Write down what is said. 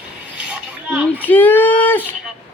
Jesus!